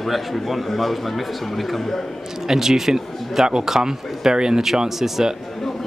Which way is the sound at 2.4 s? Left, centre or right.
Centre.